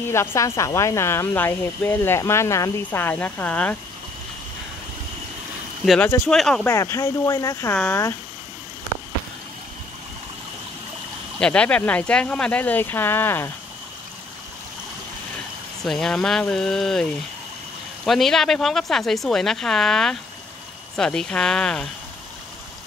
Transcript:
ที่รับสร้างสระว่ายน้ำไลท์เฮเว่นและม่านน้ำดีไซน์นะคะ เดี๋ยวเราจะช่วยออกแบบให้ด้วยนะคะ อยากได้แบบไหนแจ้งเข้ามาได้เลยค่ะ สวยงามมากเลย วันนี้ลาไปพร้อมกับสระสวยๆนะคะ สวัสดีค่ะ